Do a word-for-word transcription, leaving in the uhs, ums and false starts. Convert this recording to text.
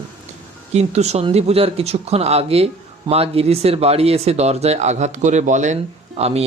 কিন্তু সন্ধি পূজার কিছুক্ষণ আগে মা গিরিশের বাড়ি এসে দরজায় আঘাত করে বলেন, আমি।